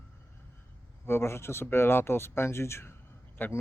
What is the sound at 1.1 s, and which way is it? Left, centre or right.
Speech, left.